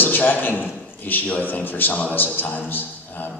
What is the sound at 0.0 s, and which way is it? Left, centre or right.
A man's voice, left.